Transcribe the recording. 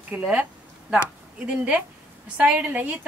ഇതാ ഇതിന്റെ സൈഡിൽ ഈ.